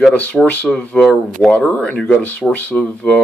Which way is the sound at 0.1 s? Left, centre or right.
Left.